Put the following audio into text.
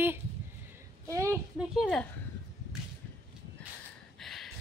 এই देखिए ना।